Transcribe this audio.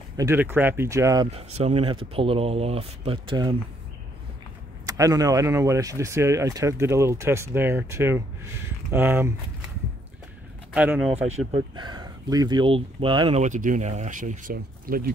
I did a crappy job, so I'm going to have to pull it all off. But I don't know. I don't know what I should see. I did a little test there too. I don't know if I should leave the old, well, I don't know what to do now, actually. So let you